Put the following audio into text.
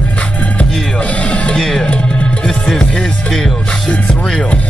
Yeah, this is his deal. Shit's real.